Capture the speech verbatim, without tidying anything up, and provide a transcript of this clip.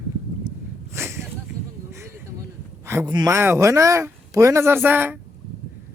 हा, मा हो ना, पोय ना जरसा.